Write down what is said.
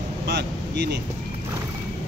Empat, gini.